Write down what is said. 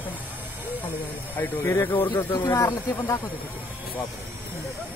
खाली जायला. हाईट वगैरे. एरिया कव्हर करतो. किती मारलं ते पण दाखवतो तिथे. बापरे.